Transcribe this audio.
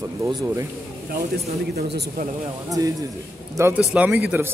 अंदोज़ हो रहे हैं। दावत इस्लामी की तरफ से सुफरा लगा हुआ है। जी जी जी, दावत इस्लामी की तरफ से।